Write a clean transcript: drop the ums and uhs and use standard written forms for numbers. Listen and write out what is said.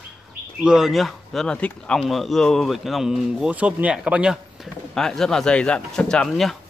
ưa nhá, rất là thích ong ưa với cái dòng gỗ xốp nhẹ các bác nhá. Đấy, rất là dày dặn chắc chắn nhá.